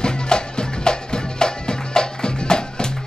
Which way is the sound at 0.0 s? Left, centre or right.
Left.